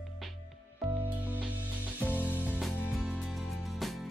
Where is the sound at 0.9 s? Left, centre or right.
Right.